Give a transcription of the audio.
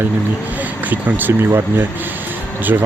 Fajnymi, kwitnącymi ładnie drzewami.